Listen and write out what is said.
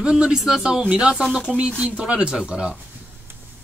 分のリスナーさんをミラーさんのコミュニティに取られちゃうから。